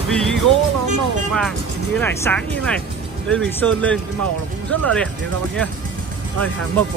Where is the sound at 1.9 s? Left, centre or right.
Centre.